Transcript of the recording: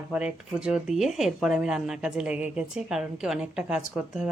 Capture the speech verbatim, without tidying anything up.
তারপরে একটু পুজো দিয়ে এরপর আমি রান্নার কাজে লেগে গেছি, কারণ কি অনেকটা কাজ করতে হবে।